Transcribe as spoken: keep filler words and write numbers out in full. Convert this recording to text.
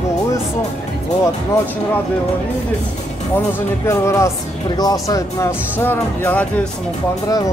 Луису. Вот, мы очень рады его видеть. Он уже не первый раз приглашает нас в Шерм. Я надеюсь, ему понравилось.